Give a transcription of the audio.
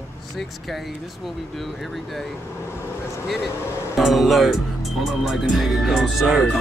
6K, this is what we do every day. Let's get it. On alert. Pull up like a nigga gon' serve.